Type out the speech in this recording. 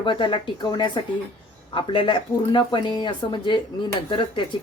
सरबताला टिकवण्यासाठी आपल्याला पूर्णपणे असं म्हणजे मी नंतरच त्याची.